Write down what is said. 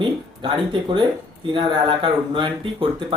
গাড়িতে করে তিনার এলাকার উন্নয়নটি করতে পারেন।